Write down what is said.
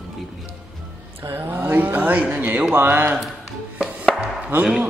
Trời ơi. Ơi, nó nhiễu ba. Hứng.